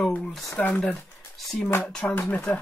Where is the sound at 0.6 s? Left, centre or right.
Left.